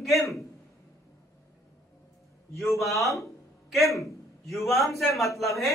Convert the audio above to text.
किम, युवाम किम, युवाम से मतलब है।